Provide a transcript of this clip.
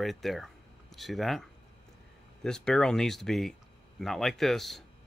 Right there. See that? This barrel needs to be not like this.